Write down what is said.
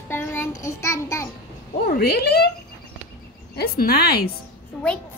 Experiment is done. Oh, really? That's nice. Wait.